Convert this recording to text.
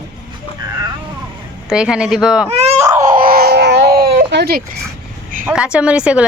তো এখানে দিব কাঁচামরিচ, এগুলো।